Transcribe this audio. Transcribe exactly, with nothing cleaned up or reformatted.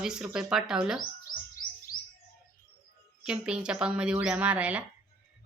वीस रुपये पाठवलं जम्पिंगच्या पांगमध्ये उड्या मारायला.